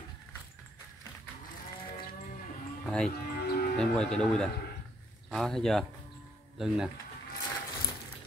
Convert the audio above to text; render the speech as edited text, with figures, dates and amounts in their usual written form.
Đây, em quay cái đuôi nè. Đó, thấy chưa? Lưng nè.